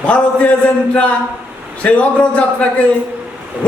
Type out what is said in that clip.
ভারতীয় এজেন্টরা সেই অগ্রযাত্রাকে।